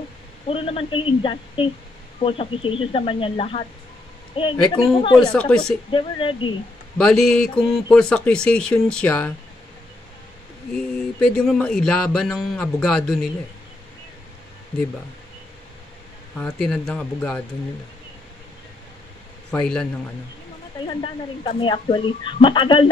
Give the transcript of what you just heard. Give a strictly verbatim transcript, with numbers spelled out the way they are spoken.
Puro naman kayo injustice. False accusations naman yan lahat. Eh, hindi kami Eh, kung pumayag. Tapos, False accusa- they were ready. Bali, kung false accusation siya, eh, pwede mo namang ilaban ng abogado nila eh. 'Di ba? Atinan ng abogado nila. Filean ng ano. Yung mamatay, handa na rin kami actually. Matagal.